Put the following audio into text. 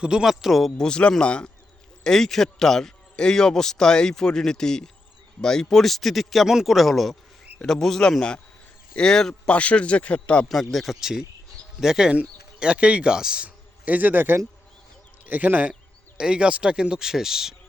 শুধুমাত্র বুঝলাম না এই ক্ষেতটার এই অবস্থা, এই পরিণতি বা এই পরিস্থিতি কেমন করে হলো, এটা বুঝলাম না। এর পাশের যে ক্ষেতটা আপনাকে দেখাচ্ছি, দেখেন একই গাছ, এই যে দেখেন এখানে এই গাছটা কিন্তু শেষ।